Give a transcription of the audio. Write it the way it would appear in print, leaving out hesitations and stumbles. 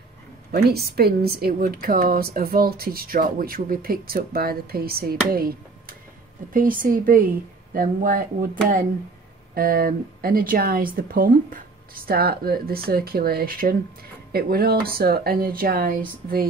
When it spins, it would cause a voltage drop which will be picked up by the PCB. The PCB then would then energise the pump to start the circulation. It would also energise the